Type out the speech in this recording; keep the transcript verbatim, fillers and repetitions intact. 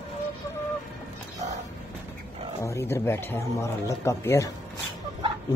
और इधर बैठे हैं हमारा लक्का पेयर।